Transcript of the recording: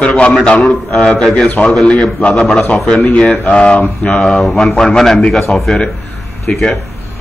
को आपने डाउनलोड करके इंस्टॉल कर लेंगे। ज़्यादा बड़ा सॉफ्टवेयर नहीं है, 1.1 MB का सॉफ्टवेयर है, ठीक है।